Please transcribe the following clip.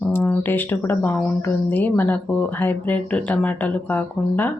Taste కూడా బాగుంటుంది. మనకు హైబ్రిడ్ టమాటాలు కాకుండా.